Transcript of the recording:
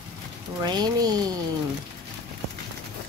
Raining.